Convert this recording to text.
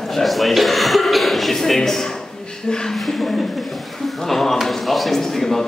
She's lazy. She stinks. No, I'm just optimistic about.